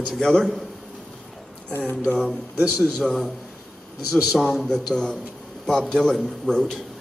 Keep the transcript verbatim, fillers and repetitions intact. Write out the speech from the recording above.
Together. And um, this is, uh, this is a song that uh, Bob Dylan wrote.